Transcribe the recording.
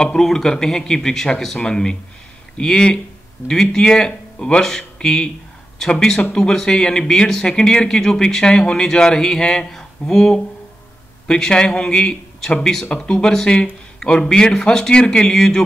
Approved करते हैं की परीक्षा के संबंध में। ये द्वितीय वर्ष की 26 अक्टूबर से यानी BEd second year की जो परीक्षाएं होने जा रही हैं वो परीक्षाएं होंगी 26 अक्टूबर से, और BEd first year के लिए जो